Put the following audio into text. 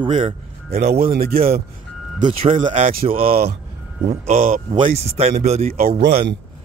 Rear, and I'm willing to give the trailer axle weight sustainability a run.